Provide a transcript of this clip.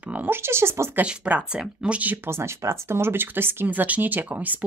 Możecie się spotkać w pracy, możecie się poznać w pracy, to może być ktoś, z kim zaczniecie jakąś